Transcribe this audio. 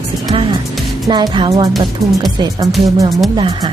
2565 นายถาวรปทุมเกษตรอำเภอเมืองมุกดาหาร